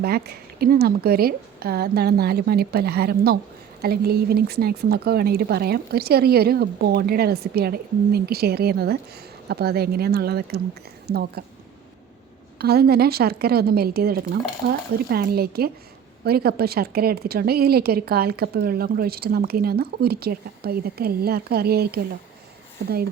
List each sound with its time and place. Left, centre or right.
0.0 s a woman's voice: right
12.5 s speech: right